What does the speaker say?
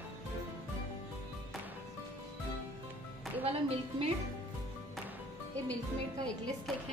ये वाला milk made, ये मिल्क मेड का एगलेस केक है।